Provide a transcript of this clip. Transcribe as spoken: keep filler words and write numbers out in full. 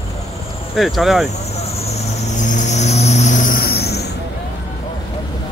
Hey, Charlie.